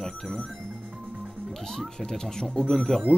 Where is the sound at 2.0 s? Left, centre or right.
Centre.